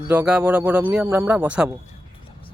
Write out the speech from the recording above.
ডগা বড় বড় নিয়ে আমরা বসাবো।